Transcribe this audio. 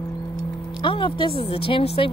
I don't know if this is a Tennessee